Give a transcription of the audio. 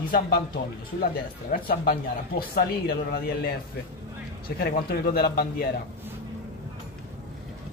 Di Sant'Antonio sulla destra verso Abbagnara, può salire allora la DLF, cercare quanto il gol della bandiera.